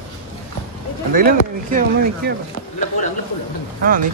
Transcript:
എന്തെങ്കിലും നിൽക്കുക, ഒന്ന് നിൽക്കുക. ആ.